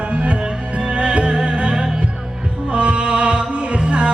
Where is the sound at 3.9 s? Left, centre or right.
Right.